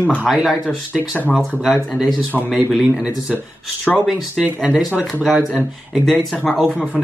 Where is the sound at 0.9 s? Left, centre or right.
Left.